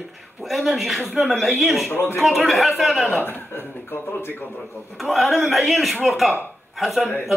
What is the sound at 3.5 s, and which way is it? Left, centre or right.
Speech, left.